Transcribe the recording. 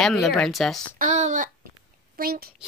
Am the princess. Link.